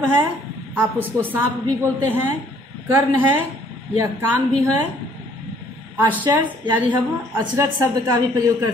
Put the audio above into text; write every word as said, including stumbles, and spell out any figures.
है, आप उसको सांप भी बोलते हैं। कर्ण है या कान भी है। आश्चर्य यानी हम अचरज शब्द का भी प्रयोग करते।